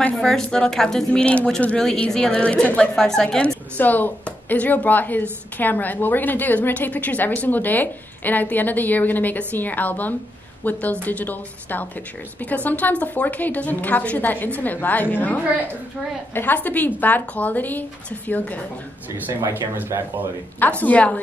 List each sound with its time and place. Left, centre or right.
0.1 s a woman's voice: centre
19.7 s speech: right
20.8 s speech: centre